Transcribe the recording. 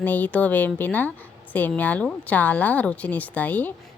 నెయ్యితో వేంపిన సేమ్యాలు చాలా రుచినిస్తాయి.